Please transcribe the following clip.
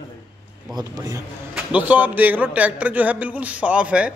बहुत बढ़िया। दोस्तों आप देख लो ट्रैक्टर जो है बिल्कुल साफ है।